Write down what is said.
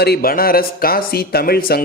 Banaras Kashi Tamil Sangam.